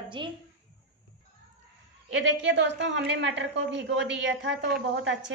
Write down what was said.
सब्जी। ये देखिए दोस्तों, हमने मटर को भिगो दिया था तो बहुत अच्छे।